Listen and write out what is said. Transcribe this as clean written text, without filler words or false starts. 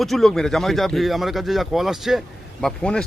প্রচুর লোক মেরেছে। আমার কাছে যা কল আসছে বা ফোন।